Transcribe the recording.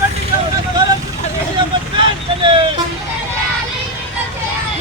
పెండింగ్లో ఉన్న స్కాలర్షిప్. వెంటనే.